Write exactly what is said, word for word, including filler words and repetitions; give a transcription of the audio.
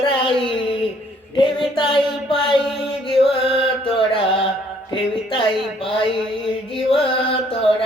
राई, ठेविताई पायी जीव थोडा, ठेविताई पायी जीव थोडा.